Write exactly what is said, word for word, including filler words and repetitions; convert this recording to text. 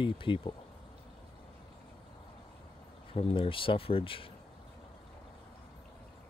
People from their suffrage.